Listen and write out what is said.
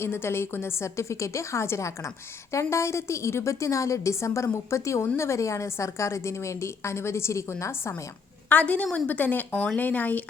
എന്ന് തെളിയിക്കുന്ന certificate ഹാജരാക്കണം. 2024 December 31 വരെയാണ് സർക്കാർ ഇതിനു വേണ്ടി അനുവദിച്ചിരിക്കുന്ന സമയം. അതിനു മുൻപ് തന്നെ ഓൺലൈനായി.